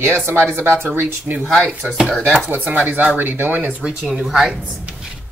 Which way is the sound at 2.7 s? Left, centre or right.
Right.